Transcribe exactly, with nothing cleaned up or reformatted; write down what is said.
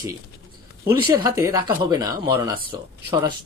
পুলিশের হাতে রাখা হবে না মরণাস্ত্র, স্বরাষ্ট্র।